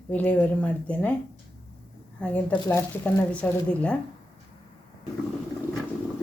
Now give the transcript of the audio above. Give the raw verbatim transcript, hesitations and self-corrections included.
ವಿಲೇವಾರಿ ಮಾಡ್ತೇನೆ. ಹಾಗೆಂತ ಪ್ಲಾಸ್ಟಿಕ್ಕನ್ನು ಬಿಸಾಡೋದಿಲ್ಲ.